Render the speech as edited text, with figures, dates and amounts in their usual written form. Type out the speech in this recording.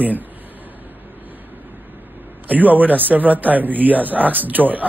Are you aware that several times he has asked Joy?